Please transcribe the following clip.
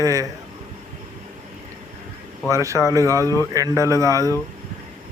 వర్షాలు కాదు, ఎండలు కాదు.